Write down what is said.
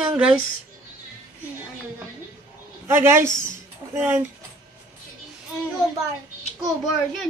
Yan guys. Hi guys. Ano yan? Cobar. Cobar. Yan.